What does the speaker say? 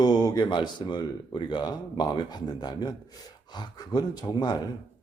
말씀을 우리가 마음에 받는다면, 아, 그거는 정말